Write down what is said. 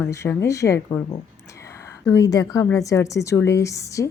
তোমাদের সঙ্গে শেয়ার করব। তো এই দেখো আমরা চার্চে চলে এসেছি।